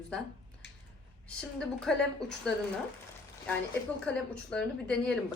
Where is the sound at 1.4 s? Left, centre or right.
Centre.